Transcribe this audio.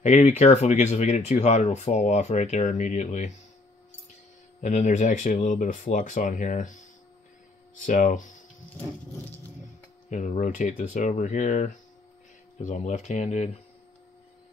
I gotta be careful because if I get it too hot, it'll fall off right there immediately. And then there's actually a little bit of flux on here. So I'm gonna rotate this over here because I'm left-handed.